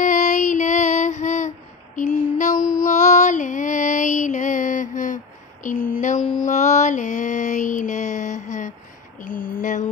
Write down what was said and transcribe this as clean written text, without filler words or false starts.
إله إلا الله، لا إله إلا الله، لا إله إلا.